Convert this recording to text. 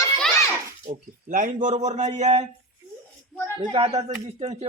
Okay, line बरोबर नाही आहे. एका हाताचं डिस्टन्स.